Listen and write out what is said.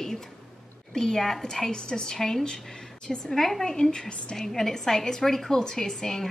The taste does change, which is very, very interesting. And it's like, it's really cool too, seeing